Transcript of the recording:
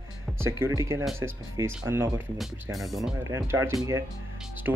Security के लिहाज से इसमें फेस अनलॉक और फिंगरप्रिंट स्कैनर दोनों है। रैम 4 GB है।